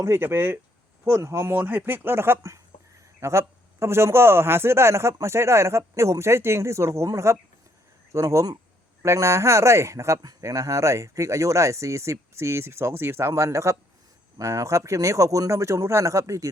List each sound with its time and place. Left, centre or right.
0.0 s a man's voice: right
1.0 s a man's voice: right
8.1 s speech: right
10.2 s speech: right